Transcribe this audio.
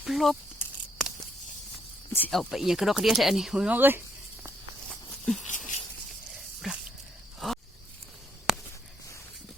ลบ สิเอาไปอีหยังกระดอกกระเดียแท้อันนี้พี่น้องเอ้ย